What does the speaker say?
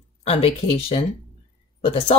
on vacation with a cell